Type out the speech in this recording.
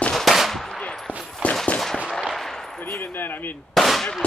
You can get But even then, I mean, every